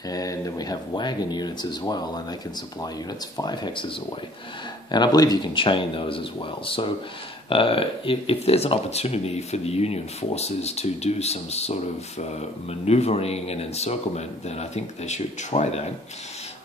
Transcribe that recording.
And then we have wagon units as well, and they can supply units 5 hexes away. And I believe you can chain those as well. So if there's an opportunity for the Union forces to do some sort of maneuvering and encirclement, then I think they should try that.